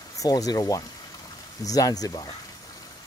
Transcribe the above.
401, Zanzibar.